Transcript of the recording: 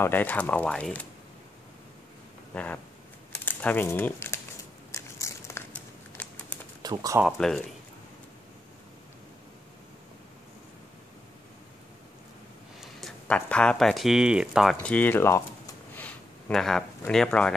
เราได้ทำเอาไว้ นะครับ ทำอย่างนี้ ทุกขอบเลย ตัดภาพไปที่ตอนที่ล็อก นะครับเรียบร้อย